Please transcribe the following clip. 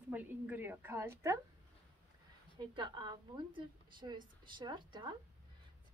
Mal in grün gehalten. Hat da ein wunderschönes Shirt an.